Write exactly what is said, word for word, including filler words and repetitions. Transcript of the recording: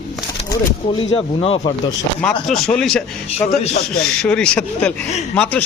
ওরে কলিজা ভুনা অফার দর্শক, মাত্র সরিষা, কত? সরিষার তেল মাত্র।